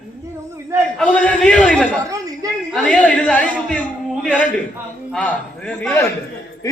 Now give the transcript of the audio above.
അപ്പൊ നീളമില്ലല്ലോ. ആ നീളമില്ല, അടി കുത്തി ഊതി വരണ്ട്. ആ നീളമില്ല.